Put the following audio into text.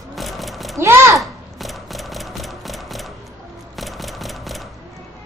Nie.